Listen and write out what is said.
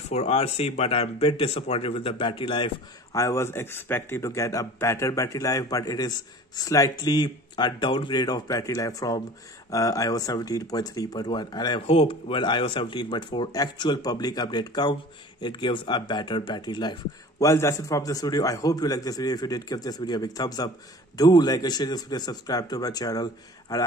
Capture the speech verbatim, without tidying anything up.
four R C, but I'm a bit disappointed with the battery life. I was expecting to get a better battery life, but it is slightly a downgrade of battery life from uh, i O S seventeen point three point one, and I hope when i O S seventeen point four actual public update comes, it gives a better battery life. Well, that's it from this video. I hope you like this video. If you did, give this video a big thumbs up. Do like and share this video, subscribe to my channel, and